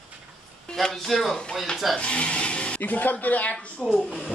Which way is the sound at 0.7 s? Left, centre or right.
Centre.